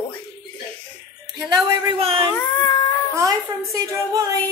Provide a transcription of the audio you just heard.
Hello everyone. Hi from Sedro-Woolley.